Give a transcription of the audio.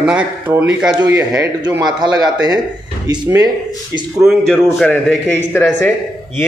ना ट्रॉली का जो ये हेड जो माथा लगाते हैं इसमें स्क्रूइंग जरूर करें। देखिए इस तरह से ये।